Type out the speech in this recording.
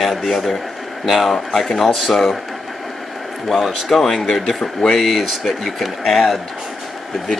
Add the other. Now I can also, while it's going, there are different ways that you can add the video.